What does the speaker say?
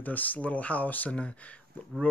This little house in a